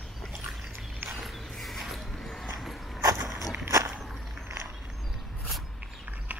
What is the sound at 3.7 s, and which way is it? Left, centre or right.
Walk, right.